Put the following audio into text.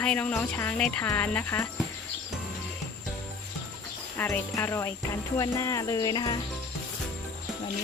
ให้น้องๆช้างได้ทานนะคะ อร่อยอร่อยกันทั่วหน้าเลยนะคะ วันนี้